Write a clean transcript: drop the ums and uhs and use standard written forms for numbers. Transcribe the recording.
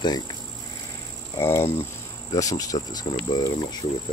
Think. That's some stuff that's going to bud. I'm not sure what that.